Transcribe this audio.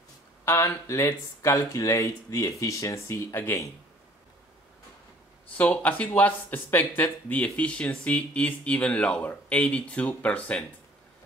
And let's calculate the efficiency again. So as it was expected, the efficiency is even lower, 82%.